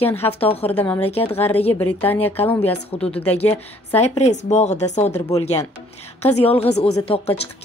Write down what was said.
O'tgan hafta oxirida mamlakat g'arbidagi Britaniya Kolumbiyasi hududidagi Saypress bog'ida sodir bo'lgan. Qiz yolg'iz o'zi toqqa chiqib.